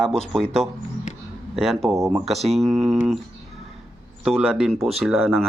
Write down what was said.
Habos po ito. Ayan po, magkasing tulad din po sila ng